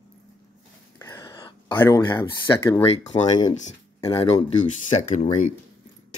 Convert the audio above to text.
I don't have second-rate clients, and I don't do second-rate.